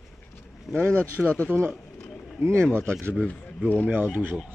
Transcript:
No ale na 3 lata to ona nie ma tak, żeby było miała dużo.